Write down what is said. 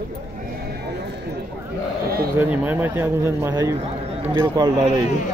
Tem poucos animais, mas tem alguns animais aí de primeira qualidade aí, viu?